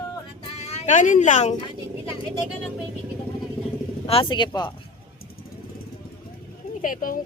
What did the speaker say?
Kanin lang. Kanin. Ilan? Eh, teka lang, baby. Kita ko lang ilan. Ah, sige po. Hindi, kaya pa.